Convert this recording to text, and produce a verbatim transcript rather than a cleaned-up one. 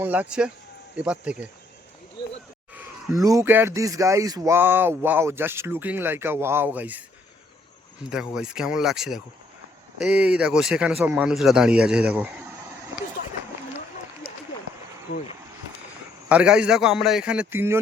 কেমন লাগছে এপার থেকে। Look at this guys, wow wow, just looking like a wow guys. দেখো গাইস, কেমন লাগছে দেখো। এই দেখো, সেখানে সব মানুষরা দাঁড়িয়ে আছে দেখো। আর গাইস দেখো, আমরা এখানে তিনজন।